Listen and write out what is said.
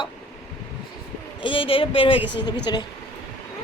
এই যে এটা বের হয়ে গেছে এটার ভিতরে।